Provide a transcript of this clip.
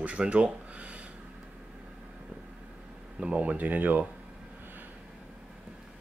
50分钟。那么我们今天就。